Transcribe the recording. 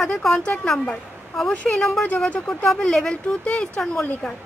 তাদের contact number. অবশ্যই এই নম্বরে যোগাযোগ করতে হবে, লেভেল 2-তে ইস্টার্ন মল্লিকার।